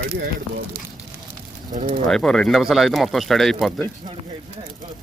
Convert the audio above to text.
అయిపో 2 నిమిషాలు అయితే మొత్తం స్టడీ అయిపోద్ది.